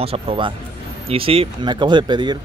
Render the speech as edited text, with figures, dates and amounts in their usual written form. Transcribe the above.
Vamos a probar. Y sí, me acabo de pedir.